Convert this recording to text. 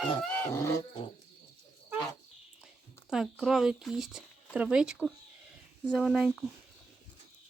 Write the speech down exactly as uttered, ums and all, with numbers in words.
Так, кролик їсть травичку зелененьку.